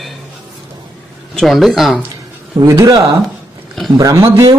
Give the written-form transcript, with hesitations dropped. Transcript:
చూడండి. విదుర, బ్రహ్మదేవుడు.